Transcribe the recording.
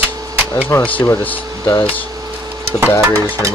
I just want to see what this does. The battery is removed.